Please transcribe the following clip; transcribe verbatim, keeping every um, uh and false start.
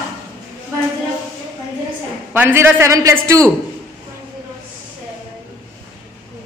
One zero one zero seven. One zero seven plus two.